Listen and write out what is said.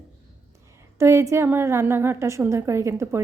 তো এই যে আমার রান্নাঘরটা সুন্দর করে কিন্তু।